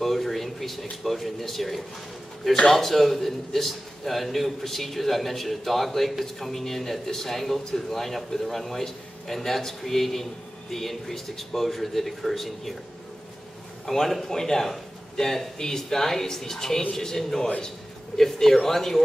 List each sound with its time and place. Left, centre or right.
0.0 s a man's voice: centre
13.8 s a man's voice: centre